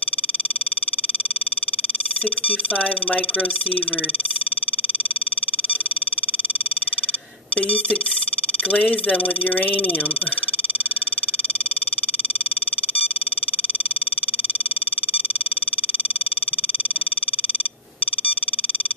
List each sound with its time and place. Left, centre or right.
7.6 s speech: left
8.6 s speech: centre